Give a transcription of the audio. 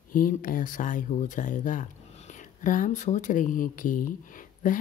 हीन असहाय हो जाएगा। राम सोच रहे हैं कि वह।